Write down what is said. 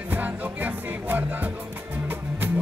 Pensando que así guardado.